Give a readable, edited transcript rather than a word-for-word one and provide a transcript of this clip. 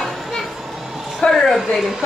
Cut her up, Jaden.